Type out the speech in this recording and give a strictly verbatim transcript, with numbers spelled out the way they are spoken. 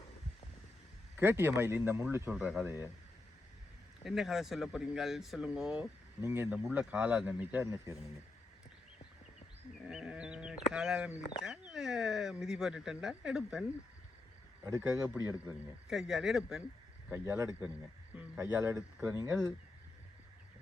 கேட்டிய மயில் இந்த முள்ளு சொல்ற கதையை. என்ன கதை சொல்ல போறீங்க சொல்லுங்க. நீங்க இந்த முள்ளை காலால் நம்பிச்சா என்ன செய்யறீங்க? அஹ், காலால மிதிச்சால் அஹ், மிதி போட்டுட்டேன்டால் எடுப்பேன். எடுக்க எப்படி எடுக்கிற நீங்க? கையால் எடுப்பேன். கையால் எடுக்கிற நீங்க. ம். கையால் எடுக்கிற நீங்கள்.